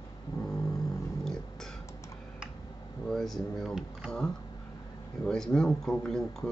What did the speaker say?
Нет. Возьмем А и возьмем кругленькую.